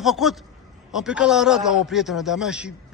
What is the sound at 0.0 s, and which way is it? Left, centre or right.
A man's voice, centre.